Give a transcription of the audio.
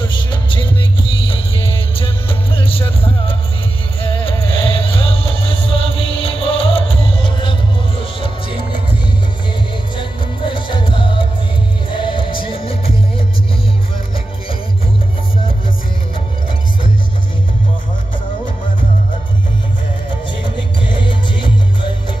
जिनकी ये जन्म शताब्दी है। प्रमुख स्वामी वो पूर्ण पुरुष जिनकी ये जन्म शताब्दी है। जिनके जीवन के उत्सव से सृष्टि महोत्सव मनाती है। जिनके जीवन।